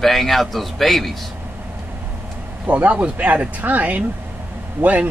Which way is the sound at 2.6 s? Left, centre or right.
Right.